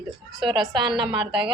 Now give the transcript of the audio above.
So ರಸ ಅನ್ನ ಮಾಡಿದಾಗ.